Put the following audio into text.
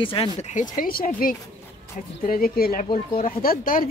جيت عندك حيت حي شعبي، حيت الدراري كيلعبوا الكره حدا الدار.